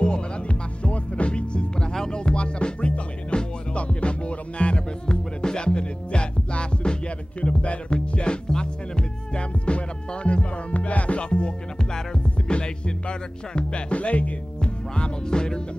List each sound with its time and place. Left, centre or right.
0.0 s music: left
14.6 s music: left